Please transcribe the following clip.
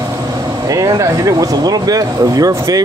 And I hit it with a little bit of your favorite.